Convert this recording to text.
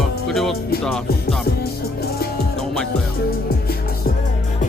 그리웠습니다. 솜땀 너무 맛있어요.